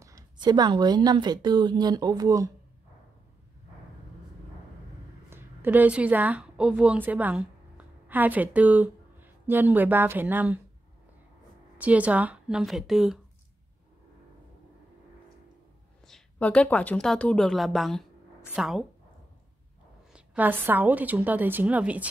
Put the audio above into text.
Sẽ bằng với 5,4 nhân ô vuông. Từ đây suy ra ô vuông sẽ bằng 2,4 nhân 13,5 chia cho 5,4. Và kết quả chúng ta thu được là bằng 6. Và 6 thì chúng ta thấy chính là vị trí.